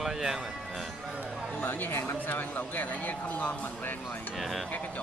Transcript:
Lá Giang này. À. Nhưng mà ở nhà hàng năm sao ăn lẩu gà Lá Giang không ngon bằng ra ngoài các cái chỗ.